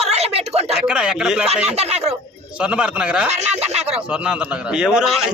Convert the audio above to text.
పెట్టుకుంటారు. ఎక్కడ ప్లాట్? స్వర్ణాంధ్ర నగరం. స్వర్ణ భారత్ నగరా? స్వర్ణాంధ్ర నగరం. స్వర్ణాంధ్ర నగర. ఎవరు?